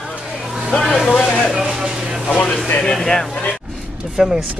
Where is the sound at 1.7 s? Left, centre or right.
Centre.